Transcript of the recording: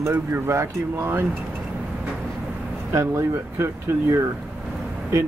Move your vacuum line and leave it cook to your